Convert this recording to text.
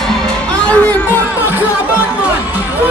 I will bumbo club man.